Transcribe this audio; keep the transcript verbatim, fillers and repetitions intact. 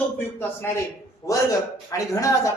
उपयुक्त असणारे वर्ग आणि घन आज.